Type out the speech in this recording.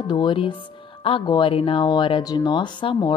Agora e na hora de nossa morte.